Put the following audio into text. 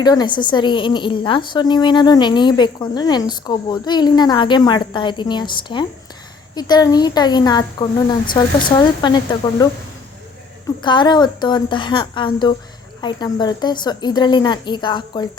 ಇಡೋ ನೆಸಸರಿ ಏನು ಇಲ್ಲ. ಸೊ ನೀವೇನಾದರೂ ನೆನೆಯಬೇಕು ಅಂದರೆ ನೆನೆಸ್ಕೋಬೋದು. ಇಲ್ಲಿ ನಾನು ಹಾಗೆ ಮಾಡ್ತಾಯಿದ್ದೀನಿ ಅಷ್ಟೇ. ಈ ಥರ ನೀಟಾಗಿ ನಾದ್ಕೊಂಡು ನಾನು ಸ್ವಲ್ಪ ಸ್ವಲ್ಪನೇ ತಗೊಂಡು ಖಾರ ಒತ್ತುವಂತಹ ಒಂದು ಐಟಮ್ ಬರುತ್ತೆ. ಸೊ ಇದರಲ್ಲಿ ನಾನು ಈಗ ಹಾಕ್ಕೊಳ್ತಾ.